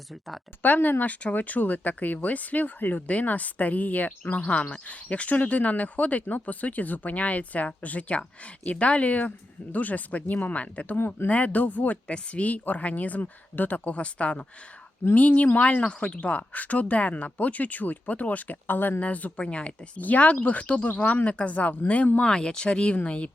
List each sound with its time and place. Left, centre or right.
0.6 s speech: left
10.9 s speech: left
11.3 s speech: left
15.1 s speech: left
20.0 s speech: left
22.2 s speech: centre